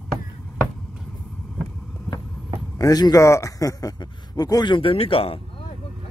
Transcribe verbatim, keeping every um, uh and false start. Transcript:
안녕하십니까. 뭐 고기 좀 됩니까?